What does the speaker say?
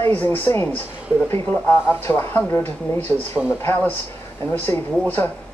Amazing scenes where the people are up to 100 metres from the palace and receive water.